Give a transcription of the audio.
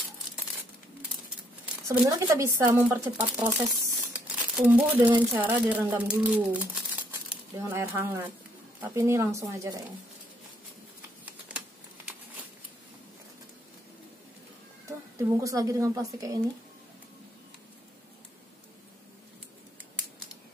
Sebenarnya kita bisa mempercepat proses tumbuh dengan cara direndam dulu dengan air hangat. Tapi ini langsung aja kayaknya. Tuh, dibungkus lagi dengan plastik kayak ini.